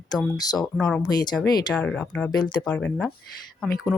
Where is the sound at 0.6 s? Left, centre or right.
Centre.